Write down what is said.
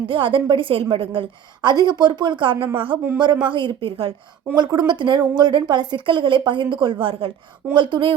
அதன்படி செயல்படுங்கள். அதிக பொறுப்புகள் காரணமாக மும்முரமாக இருப்பீர்கள். உங்கள் குடும்பத்தினர் உங்களுடன் பல சிக்கல்களை பகிர்ந்து கொள்வார்கள். உங்கள் துணை.